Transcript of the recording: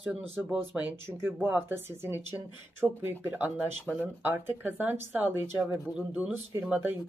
Bozmayın. Çünkü bu hafta sizin için çok büyük bir anlaşmanın artı kazanç sağlayacağı ve bulunduğunuz firmada